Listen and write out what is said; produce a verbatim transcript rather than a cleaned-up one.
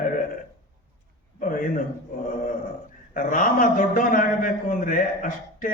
ಏನು ಆ, ರಾಮ ದೊಡ್ಡವನಾಗಬೇಕು ಅಂದ್ರೆ ಅಷ್ಟೇ.